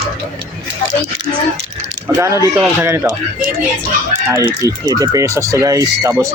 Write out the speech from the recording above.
Magkano dito, ma'am, sa ganito? 80. Ah, 80. 80 pesos to, guys. Tapos